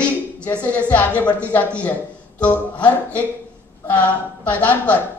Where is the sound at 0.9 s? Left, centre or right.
Left.